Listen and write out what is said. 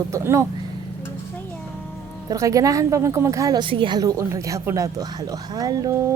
No. Pero kay ganahan pa man ko maghalo, sige, haluon ra gyapon nato. Halo-halo.